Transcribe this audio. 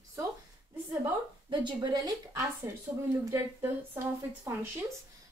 So this is about the gibberellic acid. So we looked at some of its functions.